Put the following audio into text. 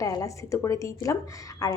এলাচ থেতো করে দিয়ে দিলাম। আর।